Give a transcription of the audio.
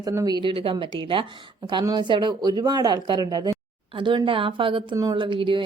Video എടുക്കാൻ പറ്റിയില്ല. കാരണം എന്ന് വെച്ചാൽ അവിടെ ഒരുപാട് ആൾക്കാരുണ്ട്. അതുകൊണ്ട് ആ ഭാഗത്തുനിന്നുള്ള വീഡിയോ.